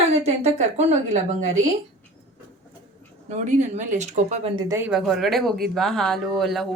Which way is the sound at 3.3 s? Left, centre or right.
Right.